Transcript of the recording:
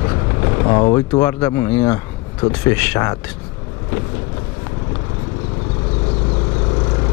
Ó, 8 horas da manhã, tudo fechado.